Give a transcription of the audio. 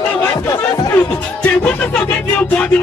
Mais que eu não escuto. Pergunta se alguém viu o Bob.